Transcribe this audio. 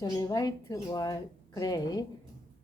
White or gray.